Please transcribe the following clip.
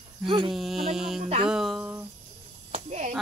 Mango.